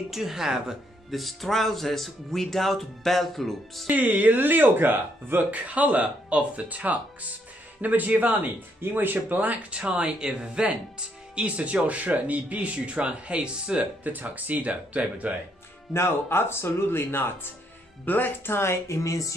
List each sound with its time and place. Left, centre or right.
0.1 s speech: centre
1.1 s speech: centre
3.8 s speech: right
5.5 s speech: right
9.7 s speech: right
14.0 s speech: right
15.9 s speech: left
18.0 s speech: left